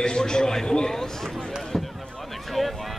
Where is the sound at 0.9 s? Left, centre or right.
Centre.